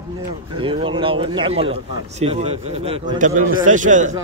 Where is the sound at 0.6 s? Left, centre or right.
Centre.